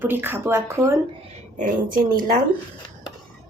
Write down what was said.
পুরি খাবো এখন, এই যে নিলাম।